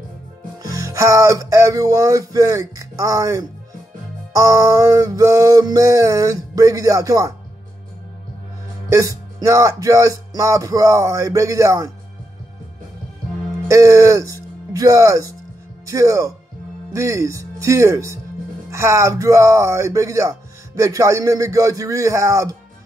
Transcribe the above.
Have everyone think I'm on the mend. Break it down, come on. It's not just my pride. Break it down. It's just till these tears have dried. Break it down. They try to make me go to rehab.